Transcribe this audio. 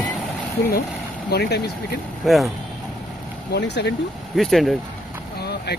Full now. Morning time is weekend. Yeah. Morning 7 to Which standard? I